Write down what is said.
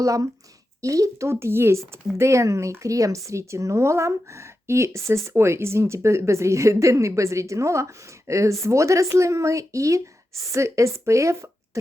И тут есть денний крем с ретинолом, и ой, извините, денний без ретинола, с водорослями и с SPF.